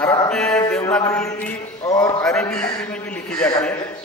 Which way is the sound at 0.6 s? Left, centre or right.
Centre.